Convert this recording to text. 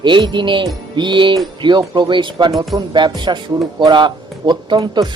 এই দিনে বিয়ে, গৃহপ্রবেশ বা নতুন ব্যবসা শুরু করা অত্যন্ত।